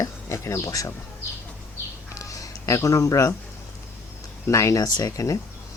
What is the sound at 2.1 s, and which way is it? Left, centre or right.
Music, left.